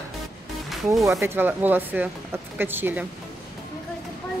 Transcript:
Фу, опять волосы отскочили. Мне кажется,